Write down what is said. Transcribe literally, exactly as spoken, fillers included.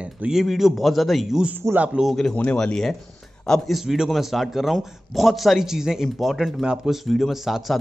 तो ये वीडियो बहुत ज़्यादा यूजफुल आप लोगों के लिए होने वाली है। अब इस वीडियो को मैं स्टार्ट कर रहा हूँ। बहुत सारी चीज़ें इंपॉर्टेंट मैं आपको इस वीडियो में साथ साथ।